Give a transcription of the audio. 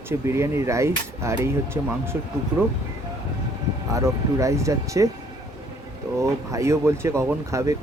হচ্ছে বিরিয়ানির রাইস, আর এই হচ্ছে মাংসের টুকরো, আর একটু রাইস যাচ্ছে। তো ভাইও বলছে কখন খাবে।